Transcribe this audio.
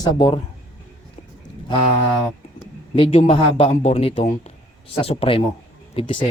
Sa bore, medyo mahaba ang bore nitong sa Supremo 57.